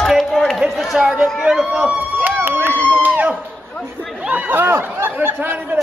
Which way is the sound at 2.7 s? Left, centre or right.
Left.